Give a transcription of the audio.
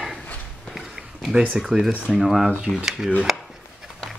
Basically, this thing allows you to